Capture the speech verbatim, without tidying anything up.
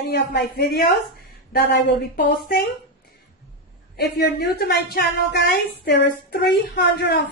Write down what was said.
Any of my videos that I will be posting. If you're new to my channel, guys, there is three hundred.